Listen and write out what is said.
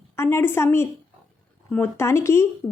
అన్నాడు సమీర్. మొత్తానికి.